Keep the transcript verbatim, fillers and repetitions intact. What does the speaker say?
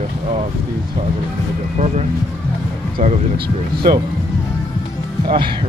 Of the Target Individual Program, Target Vision Experience. So, uh,